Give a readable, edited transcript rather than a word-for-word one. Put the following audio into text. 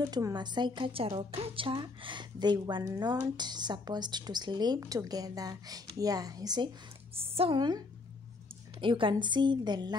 To Maasai cultural culture, they were not supposed to sleep together. Yeah, you see, so you can see the